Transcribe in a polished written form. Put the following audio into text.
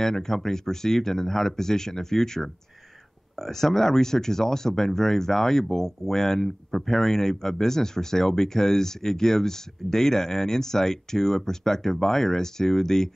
Or company is perceived and then how to position in the future. Some of that research has also been very valuable when preparing a business for sale because it gives data and insight to a prospective buyer as to the